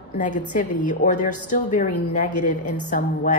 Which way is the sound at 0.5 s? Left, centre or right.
Left.